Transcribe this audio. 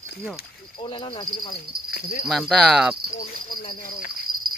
Iya, online hasilnya paling. Jadi mantap. Online karo.